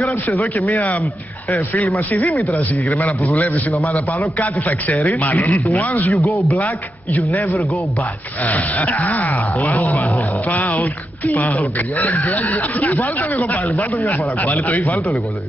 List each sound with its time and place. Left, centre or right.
1.7 s speech: left
8.5 s speech: left